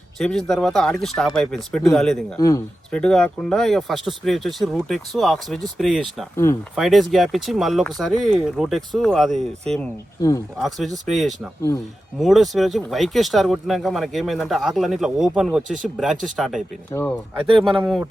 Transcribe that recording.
చేపించిన తర్వాత ఆడికి స్టాప్ అయిపోయింది, స్ప్రెడ్ కాలేదు. ఇంకా స్ప్రెడ్ కాకుండా ఇక ఫస్ట్ స్ప్రే వచ్చేసి రూటెక్స్ ఆక్స్వెజ్ స్ప్రే చేసిన. 5 డేస్ గ్యాప్ ఇచ్చి మళ్ళీ ఒకసారి రూటెక్స్ అది సేమ్ ఆక్స్వెజ్ స్ప్రే చేసిన. మూడో స్ప్రే వచ్చి వైకే స్టార్ కొట్టినాక మనకి ఏమైందంటే ఆకులన్నీ ఇట్లా ఓపెన్ గా వచ్చేసి బ్రాంచెస్ స్టార్ట్ అయిపోయింది. అయితే మనము